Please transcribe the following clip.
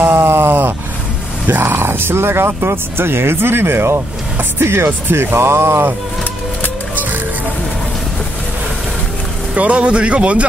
야, 실내가 또 진짜 예술이네요. 스틱이에요, 스틱. 아. 여러분들 이거 뭔지